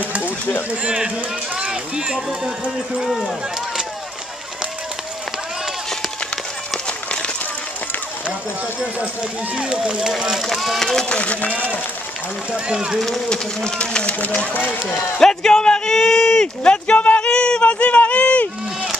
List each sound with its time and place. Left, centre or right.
0.0 s a sound: right
0.7 s speech: centre
5.9 s run: centre
8.3 s speech: centre
11.1 s speech: left
12.5 s speech: centre
13.0 s speech: centre; by 14.8 s left
15.1 s a sound: centre